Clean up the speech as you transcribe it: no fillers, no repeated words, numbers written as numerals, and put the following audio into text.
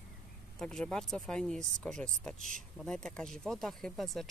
Także bardzo fajnie jest skorzystać, bo nawet jakaś woda chyba.